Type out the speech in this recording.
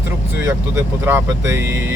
Інструкцію, як туди потрапити і.